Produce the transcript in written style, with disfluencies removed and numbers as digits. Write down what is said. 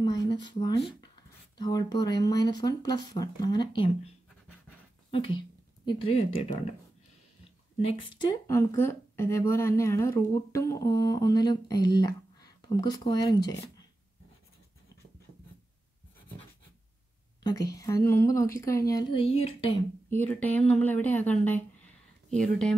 Minus 1 whole power m minus 1 plus 1, അങ്ങനെ M. Okay, ഇത്രയും എത്തിയിട്ടുണ്ട്. നെക്സ്റ്റ് നമുക്ക് ഇതേപോലെ തന്നെയാണ്, റൂട്ടും ഒന്നിലും ഇല്ല, അപ്പോൾ നമുക്ക് സ്ക്വയറിങ് ചെയ്യാം. ഓക്കെ, അതിന് മുമ്പ് നോക്കിക്കഴിഞ്ഞാൽ ഈ ഒരു ടേം നമ്മൾ എവിടെയാണ് കണ്ടേ? ഈ ഒരു ടേം.